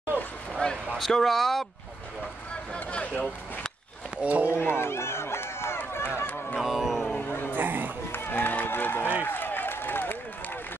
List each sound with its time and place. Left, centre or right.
0.6 s a sound: left
0.9 s speech: centre
2.7 s a sound: left
4.2 s speech: right
4.6 s run: left
6.0 s honk: left
6.6 s music: centre
7.2 s a sound: left
7.5 s run: right
8.1 s run: left
9.2 s applause: left